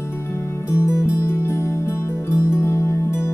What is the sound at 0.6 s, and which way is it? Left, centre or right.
Music, left.